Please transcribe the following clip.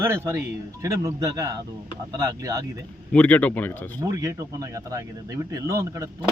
ಸಾರಿ, stadium ನುಗ್ಗಿದಾಗ ಅದು ಆ ಥರ ಆಗಿದೆ. ಮೂರು ಗೇಟ್ ಓಪನ್ ಆಗಿದೆ ಸರ್. ಮೂರು ಗೇಟ್ ಓಪನ್ ಆಗಿ ಆ ಥರ ಆಗಿದೆ. ದಯವಿಟ್ಟು ಎಲ್ಲೋ ಒಂದು ಕಡೆ.